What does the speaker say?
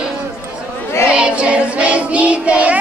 Вечер звездите.